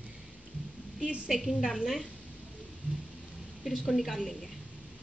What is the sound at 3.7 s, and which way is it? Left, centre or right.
Speech, centre.